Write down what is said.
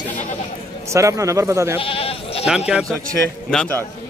Sir अपना number बता दें आप। नाम क्या है आपका? 6 नाम?